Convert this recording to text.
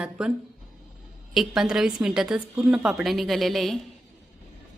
पण एक 15-20 मिनिटातच पूर्ण पापड्या निघालेल्या आहे.